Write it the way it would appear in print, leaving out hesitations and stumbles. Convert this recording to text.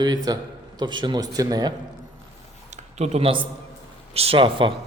Дивіться товщину стіни. Тут у нас шафа.